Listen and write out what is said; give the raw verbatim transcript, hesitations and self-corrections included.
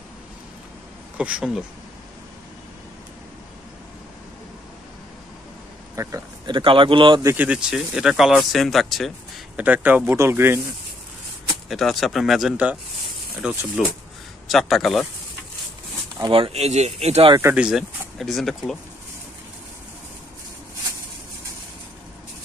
খুব সুন্দর একটা। এটা কালারগুলো দেখিয়ে দিচ্ছি, এটা কালার সেম থাকছে। এটা একটা বোটল গ্রিন, এটা হচ্ছে আপনার ম্যাজেন্টা, এটা হচ্ছে ব্লু, চারটা কালার। আবার এই যে এটা আরেকটা ডিজাইন, এই ডিজাইনটা খোলো।